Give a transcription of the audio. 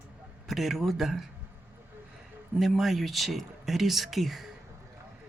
Природа, не маючи різких.